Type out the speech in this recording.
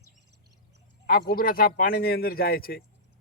આ કોબરા સાપ પાણીની અંદર જાય છે.